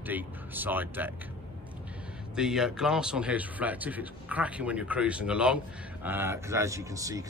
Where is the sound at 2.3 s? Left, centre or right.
Centre.